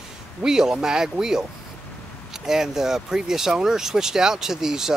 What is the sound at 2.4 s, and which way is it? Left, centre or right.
Speech, centre.